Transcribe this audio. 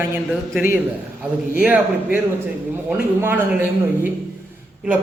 தெரியல. அதுக்கு ஏன் அப்படி பேர் வச்சு, ஒன்று விமான நிலையம்னு வை, இல்லை.